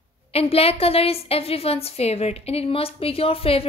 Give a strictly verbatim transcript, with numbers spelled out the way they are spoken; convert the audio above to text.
And black color is everyone's favorite, and it must be your favorite.